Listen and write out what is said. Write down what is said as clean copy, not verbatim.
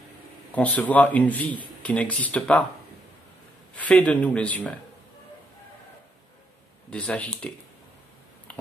Concevoir une vie qui n'existe pas fait de nous les humains des agités.